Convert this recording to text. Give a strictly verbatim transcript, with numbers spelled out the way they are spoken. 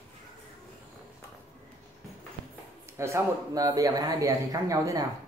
Rồi sáo một bè và hai bè thì khác nhau thế nào?